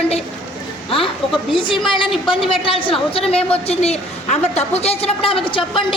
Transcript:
ఒక బీసీ మహిళని ఇబ్బంది పెట్టాల్సిన అవసరం ఏమొచ్చింది? ఆమె తప్పు చేసినప్పుడు ఆమెకు చెప్పండి.